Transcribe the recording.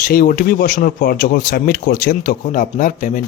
সেই ওটিপি বসানোর পর যখন সাবমিট করছেন তখন আপনার পেমেন্ট।